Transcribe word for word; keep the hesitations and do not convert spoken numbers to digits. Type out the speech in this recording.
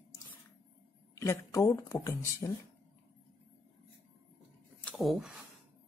Electrode potential of.